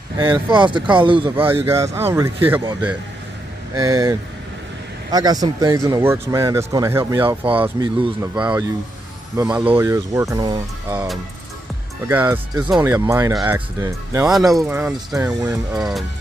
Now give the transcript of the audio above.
And as far as the car losing value, guys, I don't really care about that. And I got some things in the works, man, that's going to help me out as far as me losing the value that my lawyer is working on. But guys, it's only a minor accident. Now, I know and I understand when